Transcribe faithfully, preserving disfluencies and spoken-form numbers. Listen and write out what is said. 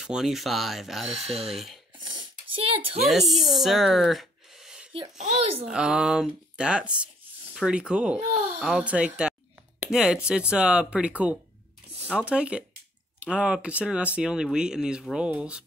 twenty-five out of Philly. See, I told Yes, you you were sir. lucky. You're always lucky. Um, that's pretty cool. I'll take that. Yeah, it's, it's uh pretty cool. I'll take it. Oh, considering that's the only wheat in these rolls.